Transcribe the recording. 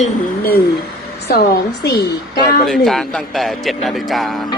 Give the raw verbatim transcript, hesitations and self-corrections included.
หนึ่งหนึ่งสองสี่ เปิด เก้าหนึ่ง บริการตั้งแต่ เจ็ด นาฬิกา